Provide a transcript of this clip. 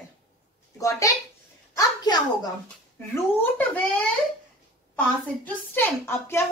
Got it? अब क्या होगा? Root will pass it to stem. अब क्या